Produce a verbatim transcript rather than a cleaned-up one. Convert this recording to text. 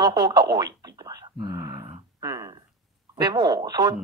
の方が多いって言ってました。うん。うん。でも、そう。